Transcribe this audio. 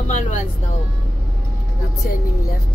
Normal ones now. We're turning left.